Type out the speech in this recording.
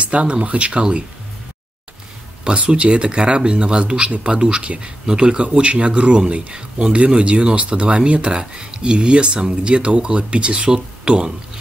Дагестана Махачкалы. По сути, это корабль на воздушной подушке, но только очень огромный. Он длиной 92 метра и весом где-то около 500 тонн.